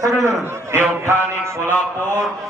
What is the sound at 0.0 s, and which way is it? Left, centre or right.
Speech, right.